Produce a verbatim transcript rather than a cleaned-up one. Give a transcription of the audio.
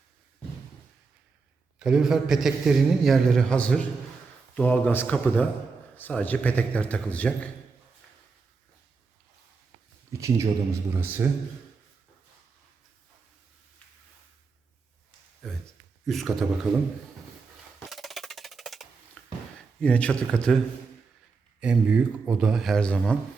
Kalorifer peteklerinin yerleri hazır. Doğalgaz kapıda, sadece petekler takılacak. İkinci odamız burası. Evet, üst kata bakalım. Yine çatı katı en büyük oda her zaman.